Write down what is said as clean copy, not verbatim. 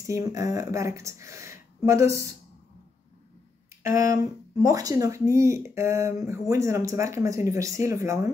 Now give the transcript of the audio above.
Werkt. Maar dus, mocht je nog niet gewoon zijn om te werken met universele vlammen,